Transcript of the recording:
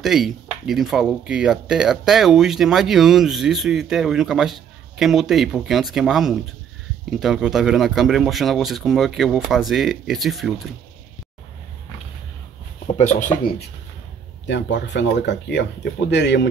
TI. E ele me falou que até hoje tem mais de anos isso e até hoje nunca mais queimou TI, porque antes queimava muito. Então que eu tá virando a câmera e mostrando a vocês como é que eu vou fazer esse filtro. Ó, pessoal, é o seguinte, tem a placa fenólica aqui, ó. Eu poderia